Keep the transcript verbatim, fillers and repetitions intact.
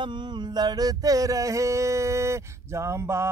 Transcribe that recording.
लड़ते रहे। जांबा।